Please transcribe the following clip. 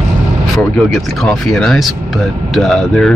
Before we go get the coffee and ice, but there.